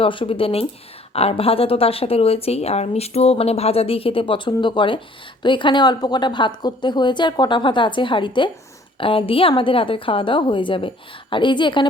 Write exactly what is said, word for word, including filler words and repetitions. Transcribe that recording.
অসুবিধে নেই। আর ভাজা তো তার সাথে রয়েছেই, আর মিষ্টুও মানে ভাজা দিয়ে খেতে পছন্দ করে। তো এখানে অল্প কটা ভাত করতে হয়েছে, আর কটা ভাত আছে হাঁড়িতে, দিয়ে আমাদের রাতের খাওয়া দাওয়া হয়ে যাবে। আর এই যে এখানে।